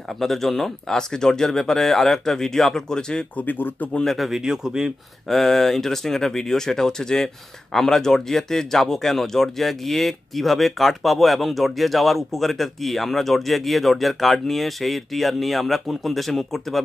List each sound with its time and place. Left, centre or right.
0.2 s speech: centre
3.3 s speech: left
4.0 s speech: centre
4.3 s a man's voice: centre
5.3 s speech: centre